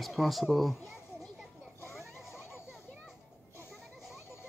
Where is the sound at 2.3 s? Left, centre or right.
Left.